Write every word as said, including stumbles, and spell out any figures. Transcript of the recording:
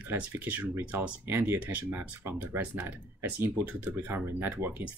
Classification results and the attention maps from the ResNet as input to the recurrent network.